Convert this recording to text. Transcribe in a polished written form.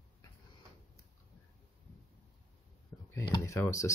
Okay, and if I was to